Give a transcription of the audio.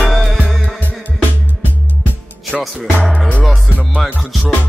Trust me, I'm lost in the mind control.